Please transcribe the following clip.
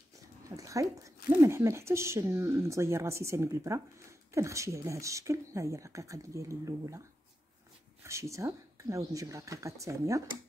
هذا الخيط ما نحتاجش نزير راسي ثاني بالبرا، كنخشيه على هذا الشكل. ها هي العقيقة ديالي الأولى خشيتها، كنعاود نجيب العقيقة الثانية.